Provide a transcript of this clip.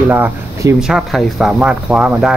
ฬาทีมชาติไทยสามารถคว้ามาได้